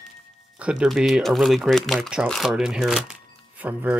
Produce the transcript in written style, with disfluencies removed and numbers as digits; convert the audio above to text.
Could there be a really great Mike Trout card in here from very